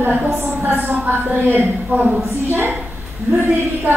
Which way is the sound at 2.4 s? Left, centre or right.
Right.